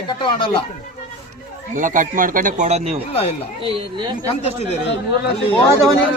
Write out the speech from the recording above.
Cut ಮಾಡಲ್ಲ. ಎಲ್ಲ cut ಮಾಡ್ಕೊಂಡೆ ಕೊಡೋದು ನೀವು. ಇಲ್ಲ ಇಲ್ಲ, ನಿಮ್ ಕಂತು ಎಷ್ಟಿದೆ ರೀ ಅಲ್ಲಿ?